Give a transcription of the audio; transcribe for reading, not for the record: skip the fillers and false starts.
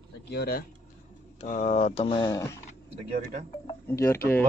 Gear ହେ। ତ ତମେ gear ଇଟା। ଗିୟରକେ।